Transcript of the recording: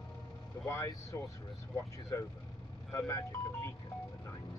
The wise sorceress watches over, her magic a beacon in the night.